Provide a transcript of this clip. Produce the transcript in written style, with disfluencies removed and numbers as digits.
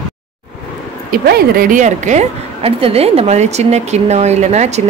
இப்போ இது ரெடியாக இருக்குது. அடுத்தது இந்த மாதிரி சின்ன கிண்ணம் இல்லைன்னா சின்ன